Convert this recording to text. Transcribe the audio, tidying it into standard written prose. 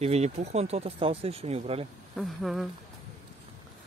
И Винни-Пух вон тот остался, еще не убрали. Ага.